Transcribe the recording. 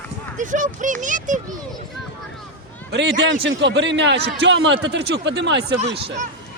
Ти що, приметы видишь? Бери, Демченко, бери м'ячик. Тьома, Татарчук, подимайся вище.